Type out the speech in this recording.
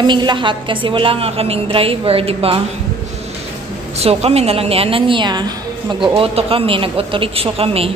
Kaming lahat kasi wala nga kaming driver, di ba? So kami na lang ni Ananya. Mag-auto kami, nag-auto rickshaw kami.